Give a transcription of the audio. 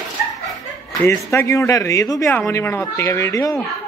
इसका क्यों डर रही है तू? ब्याह में नहीं बनवाती का वीडियो?